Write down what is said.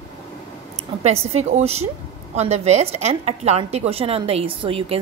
Pacific Ocean on the west and Atlantic Ocean on the east. So you can